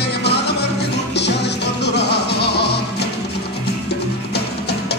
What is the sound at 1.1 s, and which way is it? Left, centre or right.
Music, left.